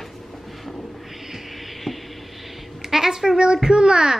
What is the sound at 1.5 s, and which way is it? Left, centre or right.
Music, centre.